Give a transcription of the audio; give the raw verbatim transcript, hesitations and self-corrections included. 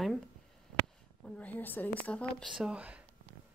When we're here setting stuff up, so.